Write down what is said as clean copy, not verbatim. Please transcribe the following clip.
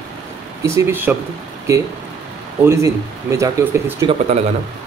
किसी भी शब्द के ओरिजिन में जाके उसके हिस्ट्री का पता लगाना।